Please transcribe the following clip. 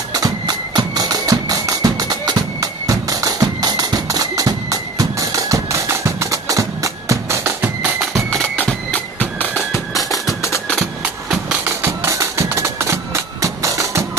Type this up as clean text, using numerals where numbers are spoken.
(no speech)